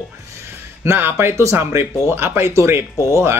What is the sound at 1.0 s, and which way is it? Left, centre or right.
Speech, right.